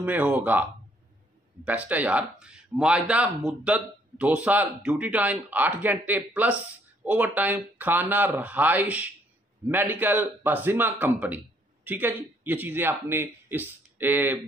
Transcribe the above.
में होगा। बेस्ट है यार। मुआहिदा मुद्दत 2 साल, ड्यूटी टाइम 8 घंटे plus over time, खाना, रहाइश, मेडिकल बजिमा कंपनी। ठीक है जी, ये चीज़ें आपने इस।